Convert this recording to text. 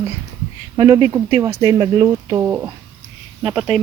Manubig kog tiwas din magluto. Napatay.